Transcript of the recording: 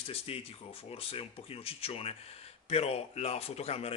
Estetico forse è un pochino ciccione, però la fotocamera